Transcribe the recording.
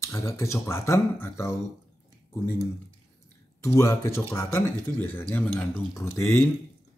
agak kecoklatan atau kuning tua kecoklatan, itu biasanya mengandung protein.